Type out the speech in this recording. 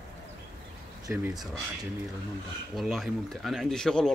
جميل صراحة، جميل المنظر والله ممتع. أنا عندي شغل.